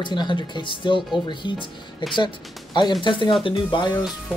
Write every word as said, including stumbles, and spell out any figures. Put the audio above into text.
fourteen hundred K still overheats, except I am testing out the new BIOS for